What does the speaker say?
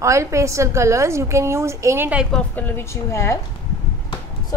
Oil pastel colors. You can use any type of color which you have. So